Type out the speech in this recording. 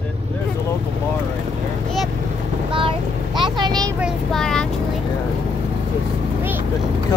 There's a local bar right there. Yep, bar. That's our neighbor's bar, actually. Yeah.